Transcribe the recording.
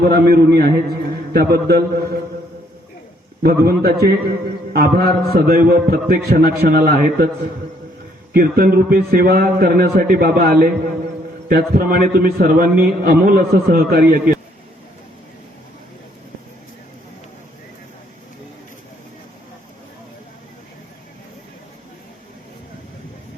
आम्ही ऋणी आहेच. त्याबद्दल भगवंताचे आभार सदैव प्रत्येक क्षणाक्षणाला आहेतच. कीर्तनरूपी सेवा करण्यासाठी बाबा आले, त्याचप्रमाणे तुम्ही सर्वांनी अमोल असं सहकार्य केलं.